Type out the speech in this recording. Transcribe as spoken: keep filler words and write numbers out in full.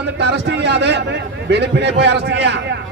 വന്നിട്ട് അറസ്റ്റ് ചെയ്യാതെ വെളുപ്പിനെ പോയി അറസ്റ്റ് ചെയ്യാം.